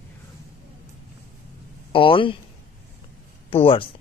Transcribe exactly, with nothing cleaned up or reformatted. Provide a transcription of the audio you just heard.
On poor.